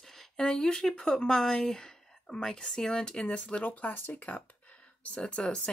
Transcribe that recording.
And I usually put my sealant in this little plastic cup. So it's a